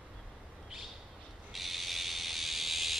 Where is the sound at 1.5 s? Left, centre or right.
Centre.